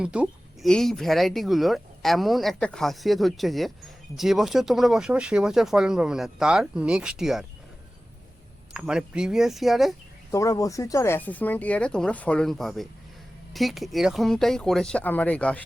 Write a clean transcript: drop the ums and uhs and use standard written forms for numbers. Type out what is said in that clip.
কিন্তু এই ভ্যারাইটিগুলোর এমন একটা খাসিয়ত হচ্ছে যে, যে বছর তোমরা বসাবে সে বছর ফলন পাবে না, তার নেক্সট ইয়ার, মানে প্রিভিয়াস ইয়ারে তোমরা বসিয়েছো আর অ্যাসেসমেন্ট ইয়ারে তোমরা ফলন পাবে। ঠিক এরকমটাই করেছে আমার এই গাছ।